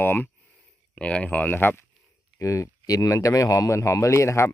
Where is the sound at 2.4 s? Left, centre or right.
Left.